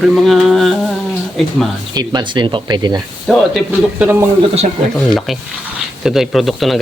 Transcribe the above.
Yung mga 8 months. 8 months din po, pwede na. Ito yung produkto ng mga gatasan ko. Ito, ang laki. Ito ay produkto ng